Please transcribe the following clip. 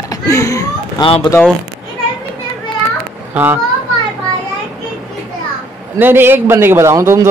हाँ बताओ। हाँ नहीं नहीं, एक बंदे के बताऊँ, तुम।